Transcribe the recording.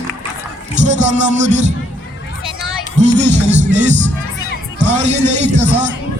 Çok anlamlı bir duygu içerisindeyiz. Tarihinde ilk defa.